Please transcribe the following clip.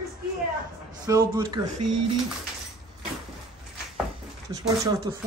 Filled with graffiti. Just watch out the